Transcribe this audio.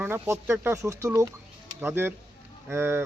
কেননা প্রত্যেকটা সুস্থ লোক যাদের